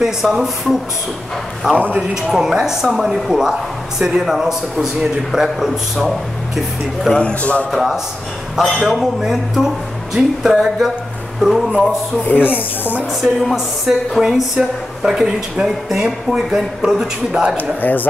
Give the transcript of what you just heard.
Pensar no fluxo, aonde a gente começa a manipular, seria na nossa cozinha de pré-produção, que fica lá atrás, até o momento de entrega para o nosso cliente. Como é que seria uma sequência para que a gente ganhe tempo e ganhe produtividade, né?